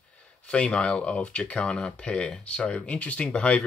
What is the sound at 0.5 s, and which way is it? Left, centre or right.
Speech, centre.